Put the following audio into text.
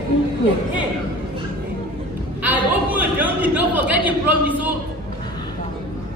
I hope Germany don't forget the promise o.